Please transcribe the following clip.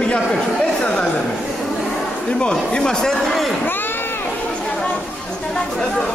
Για απ' έξω. Έτσι θα τα λέμε. Λοιπόν, είμαστε έτοιμοι; Ναι!